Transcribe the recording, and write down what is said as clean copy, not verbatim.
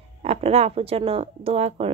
আপনারা আপুর জন্য দোয়া করবেন।